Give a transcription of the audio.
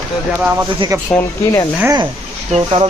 তো যারা আমাদের থেকে ফোন কিনেন, হ্যাঁ, তো তারা।